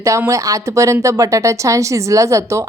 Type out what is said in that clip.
त्यामुळे आतपर्यंत बटाटा छान शिजला जातो.